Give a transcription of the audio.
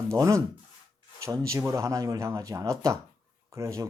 너는 전심으로 하나님을 향하지 않았다. 그래서.